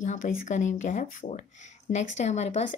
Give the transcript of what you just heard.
यहाँ पर इसका नेम क्या है, 4। नेक्स्ट है हमारे पास।